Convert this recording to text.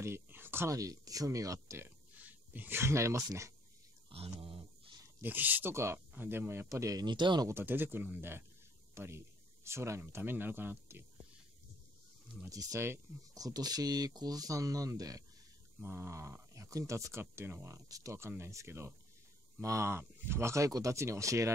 かなり興味があって、勉強になりますね。歴史とかでもやっぱり似たようなことは出てくるんで、やっぱり将来にもためになるかなっていう。まあ、実際、今年高3なんで、まあ、役に立つかっていうのはちょっとわかんないんですけど、まあ、若い子たちに教えられ